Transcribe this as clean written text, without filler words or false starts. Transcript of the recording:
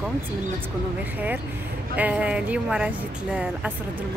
نتمنى تكونوا بخير. اليوم راه جيت للقصر.